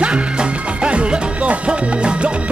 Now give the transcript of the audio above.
And let the whole dog.